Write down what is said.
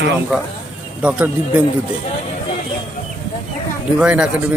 আমরা doctor Dibyendu De, divine academy.